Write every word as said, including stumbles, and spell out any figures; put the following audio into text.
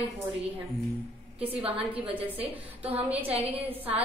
हो रही है किसी वाहन की वजह से, तो हम ये चाहेंगे कि साथ।